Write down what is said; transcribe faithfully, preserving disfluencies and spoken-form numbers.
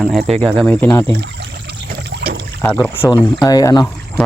Ito yung gagamitin natin. Agroxon, ay ano,